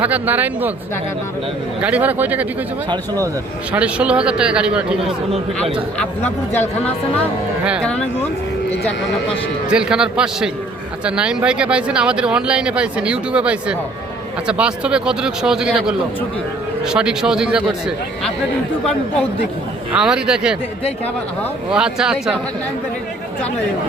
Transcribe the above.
ঢাকার নারায়ণগঞ্জ। গাড়ি ভাড়া কয় টাকা ঠিক হয়েছে ভাই? 16,500। 16,500 টাকা গাড়ি ভাড়া ঠিক হয়েছে। 15 ফিট গাড়ি। আব্দুল্লাহপুর জেলখানা আছে না? হ্যাঁ। কেরানীগঞ্জ, এই জেলখানার পাশে। জেলখানার পাশেই। আচ্ছা, নাইম ভাইকে পাইছেন, আমাদের অনলাইনে পাইছেন, ইউটিউবে পাইছেন। আচ্ছা, বাস্তবে কতটুকু সহযোগিতা করলো? সঠিক। সঠিক সহযোগিতা করছে। আপনার ইউটিউব আমি বহুত দেখি। আমারই দেখেন? দেখে আবার, হ্যাঁ। ও আচ্ছা আচ্ছা। দেখে আবার নাম দেখে জানাই।